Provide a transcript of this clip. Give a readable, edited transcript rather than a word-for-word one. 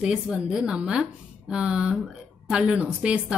Space வந்து நம்ம தள்ளணும். ஸ்பேஸ்.